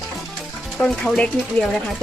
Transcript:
ต้นเขาเล็กนิดเดียวนะคะ